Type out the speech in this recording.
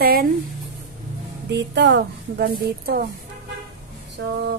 10 dito, hanggang dito. So,